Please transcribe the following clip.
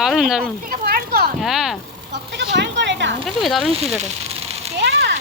দারুণ দারুণ। থেকে ভয়ঙ্কর। হ্যাঁ, সব থেকে ভয়ঙ্কর এটা। আমাকে খুবই দারুণ ছিল এটা।